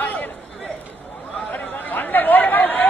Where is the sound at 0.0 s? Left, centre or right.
Left.